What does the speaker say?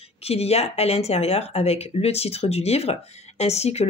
qu'il y a à l'intérieur avec le titre du livre ainsi que